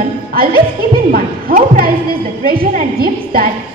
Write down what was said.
Always keep in mind how priceless the treasure and gifts that